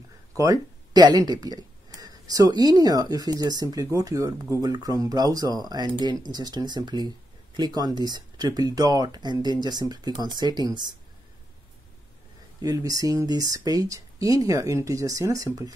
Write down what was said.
called Talent API. So in here, if you just simply go to your Google Chrome browser and then just simply click on this triple dot and then just simply click on settings, you will be seeing this page. In here, you need to just simply